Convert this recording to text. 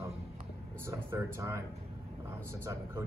This is our third time since I've been coaching.